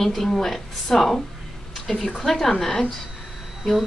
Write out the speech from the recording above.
Painting with. So if you click on that, you'll